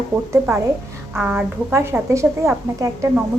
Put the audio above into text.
করতে পারে। আর ঢোকার সাথে সাথেই আপনাকে একটা।